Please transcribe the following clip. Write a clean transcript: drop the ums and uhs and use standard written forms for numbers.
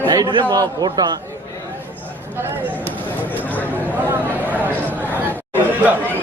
Night தான் போட்டோம்.